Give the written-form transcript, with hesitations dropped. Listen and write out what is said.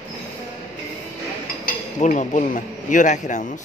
बोलमा बोलमा यो राखेर आउनुहोस्।